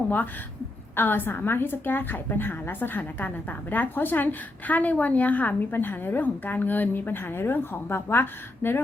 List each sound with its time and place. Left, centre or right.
0.9 s a woman's voice: left
5.7 s a woman's voice: left